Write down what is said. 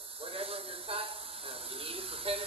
Whatever in your cut, you need it for